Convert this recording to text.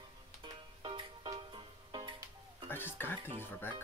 I just got these, Rebecca.